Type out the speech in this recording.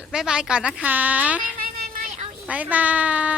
บ๊ายบายก่อนนะคะ ไม่ไม่ไม่ไม่เอาอีก บ๊ายบาย